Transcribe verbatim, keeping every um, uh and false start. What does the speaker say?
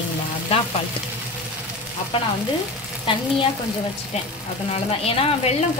அதுதான் ஃபால்ட். அப்போ நான் வந்து தண்ணியாக கொஞ்சம் வச்சுட்டேன், அதனால தான். ஏன்னா வெல்லம்.